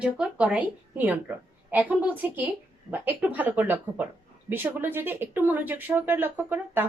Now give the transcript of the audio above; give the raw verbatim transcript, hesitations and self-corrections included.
কার্যকর করাই নিয়ন্ত্রণ। এখন বলছে কি, একটু ভালো করে লক্ষ্য করো বিষয়গুলো, যদি একটু মনোযোগ সহকারে লক্ষ্য করো। তাহলে।